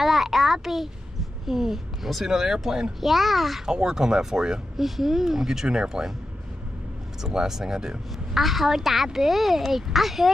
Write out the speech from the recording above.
I like Abby. You want to see another airplane? Yeah. I'll work on that for you. I'm gonna get you an airplane. It's the last thing I do. I heard that bird. I heard.